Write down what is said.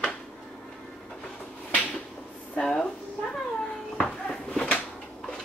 So bye.